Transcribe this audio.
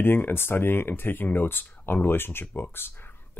And studying and taking notes on relationship books.